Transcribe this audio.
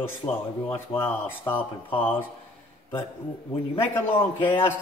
Slow. Every once in a while I'll stop and pause. But when you make a long cast,